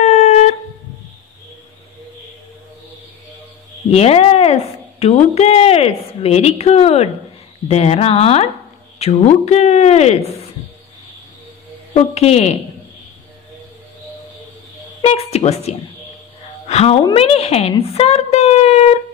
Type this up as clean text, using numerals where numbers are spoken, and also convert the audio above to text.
Yes, two girls. Very good. There are two girls. Okay. Next question. How many hens are there?